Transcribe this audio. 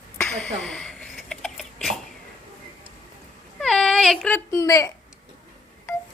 ఎక్కడుతుంది?